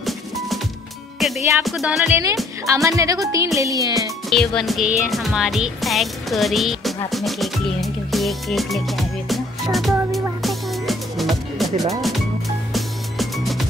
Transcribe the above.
ये आपको दोनों लेने, अमन ने देखो 3 ले लिए हैं। ये बन गई है हमारी एग करी। हाथ में केक लिए हैं क्योंकि ये केक लेके आए हुए थे। तो अभी वहाँ पे।